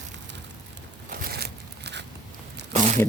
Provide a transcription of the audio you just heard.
เอาเห็ด